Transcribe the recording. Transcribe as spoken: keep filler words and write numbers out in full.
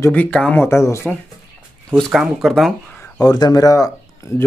जो भी काम होता है दोस्तों उस काम को करता हूँ। और इधर मेरा जो।